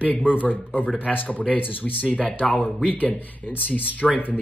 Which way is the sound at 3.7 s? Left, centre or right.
Left.